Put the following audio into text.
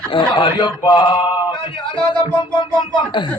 अरे बाप. आला, आला, पंप पंप pump pump.